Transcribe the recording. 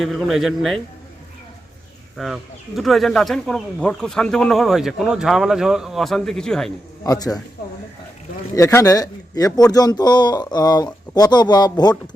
বিজেপির কোনো এজেন্ট নেই। তা দুটো এজেন্ট আছেন। কোনো ভোট খুব শান্তিপূর্ণভাবে হয়েছে, কোনো ঝামেলা অশান্তি কিছুই হয়নি। আচ্ছা, এখানে এ পর্যন্ত কত ভোট?